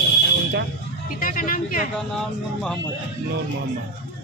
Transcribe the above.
उनका पिता का नाम क्या है? का नाम नूर मोहम्मद। नूर मोहम्मद।